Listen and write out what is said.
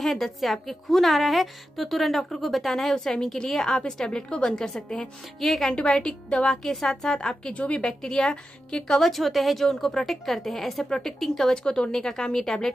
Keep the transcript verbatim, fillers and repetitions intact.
हैं, दस्त से आपके खून आ रहा है, तो तुरंत डॉक्टर को बताना है। उस टाइमिंग के लिए आप इस टैबलेट को बंद कर सकते हैं। ये एक एंटीबायोटिक दवा के साथ साथ आपके जो भी बैक्टीरिया के कवच होते हैं जो उनको प्रोटेक्ट करते हैं, ऐसे प्रोटेक्टिंग कवच को तोड़ने का काम ये टैबलेट।